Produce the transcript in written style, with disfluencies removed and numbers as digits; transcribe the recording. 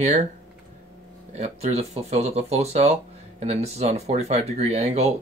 Here, up through the fills up the Flowcell, and then this is on a 45-degree angle.